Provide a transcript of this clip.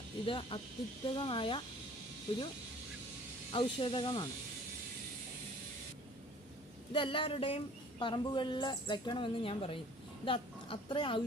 ഇത് അത്യുത്തമമായ ഒരു ഔഷധമാണ്. ഇതെല്ലാവരുടെയും പറമ്പുകളിൽ വെക്കണമെന്ന് ഞാൻ പറയും. ഇത് അത്ര.